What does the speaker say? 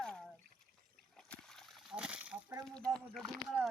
అప్రేమ బాబు దొడ్డు.